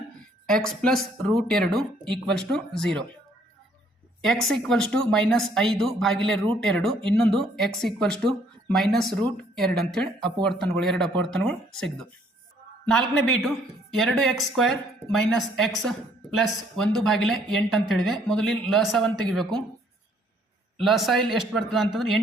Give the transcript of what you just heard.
X plus root 2 equals to 0, x equals to minus 5 ಭಾಗಿಲೆ root 2, ಇನ್ನೊಂದು x equals to minus root 2 ಅಂತೇಳಿ ಅಪವರ್ತನಗಳು, ಎರಡು ಅಪವರ್ತನಗಳು ಸಿಗ್ದು. ನಾಲ್ಕನೇ beat, ಎರಡು x square minus x plus 1 ಭಾಗಿಲೆ 8 ಅಂತ ಹೇಳಿದೆ. ಮೊದಲು ಇಲ್ಲಿ ಲಸವನ್ನು ತೆಗಿಬೇಕು. ಲಸ ಇಲ್ಲಿ ಎಷ್ಟು ಬರ್ತದೆ ಅಂತಂದ್ರೆ.